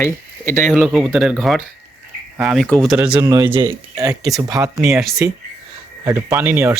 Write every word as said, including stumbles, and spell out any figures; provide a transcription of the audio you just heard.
এটাই হলো কবুতরের ঘর। আমি কবুতরের জন্য এই যে এক কিছু ভাত নিয়ে আসছি আর একটু পানি নিয়ে আসছি।